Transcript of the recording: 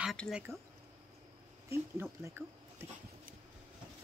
Have to let go. Think, no, let go. Thank you.